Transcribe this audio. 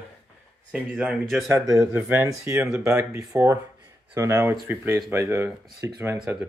Same design. We just had the vents here on the back before, so now it's replaced by the 6 vents at the